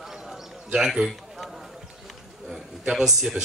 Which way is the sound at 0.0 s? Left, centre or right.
Centre.